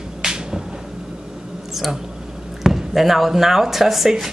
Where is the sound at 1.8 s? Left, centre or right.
Centre.